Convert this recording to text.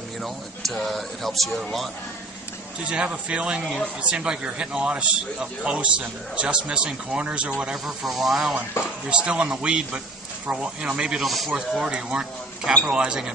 You know, it helps you out a lot. Did you have a feeling, it seemed like you were hitting a lot of posts and just missing corners or whatever for a while, and you're still in the lead, but for a while, you know, maybe till the fourth quarter you weren't capitalizing.